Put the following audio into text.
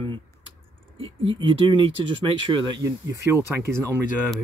You do need to just make sure that your fuel tank isn't on reserve.